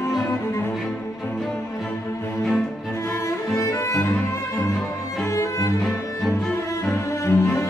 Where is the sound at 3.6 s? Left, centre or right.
Left.